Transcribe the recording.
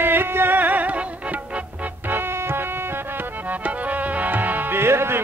وید۔